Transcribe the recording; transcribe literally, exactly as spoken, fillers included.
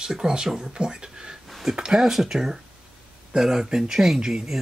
The crossover point. The capacitor that I've been changing is